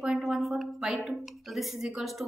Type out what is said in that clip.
0.14 by 2। तो this is equals to.